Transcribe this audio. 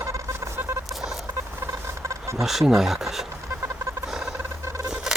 Maszyna jakaś.